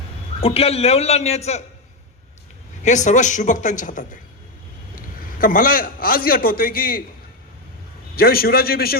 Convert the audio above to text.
कुठल्या लेवलला न्यायचं हे सर्व शिवभक्तांच्या हातात आहे. का मला आजही आठवतंय की ज्यावेळी शिवराज्याभिषेक.